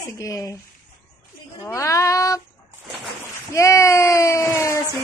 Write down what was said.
Sige. Wow! Yes!